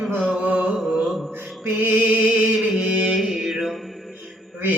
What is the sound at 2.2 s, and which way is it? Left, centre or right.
Music, right.